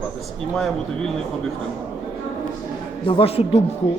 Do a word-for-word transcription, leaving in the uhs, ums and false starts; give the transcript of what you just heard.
І має бути вільний обіг ринку. На вашу думку,